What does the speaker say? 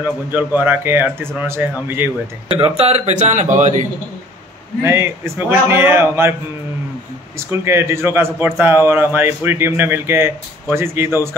में गुंजोल को हरा के 38 रनों से हम विजयी हुए थे। रफ्तार पहचान है बाबा जी। नहीं, इसमें कुछ नहीं है, हमारे स्कूल के टीचरों का सपोर्ट था और हमारी पूरी टीम ने मिलके कोशिश की तो उसका।